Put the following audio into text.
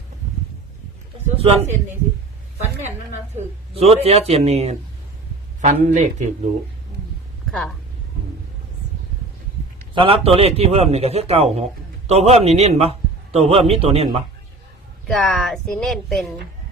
ส่วน เส้นนี่สิฝันแม่นมันมาถึก สูตรเสียเสียนนี่ฟันเลขถือดู ค่ะ สำหรับตัวเลขที่เพิ่มนี่ก็คือ96ตัวเพิ่มนี่เน้นปะตัวเพิ่มมีตัวเน้นปะ ก็สิเน้นเป็น